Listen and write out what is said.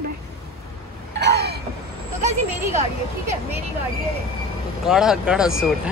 तो गाइस ये मेरी गाड़ी है, ठीक है, मेरी गाड़ी है। काड़ा काड़ा सूट।